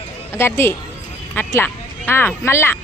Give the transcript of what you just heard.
గద్ది అట్లా. మళ్ళా.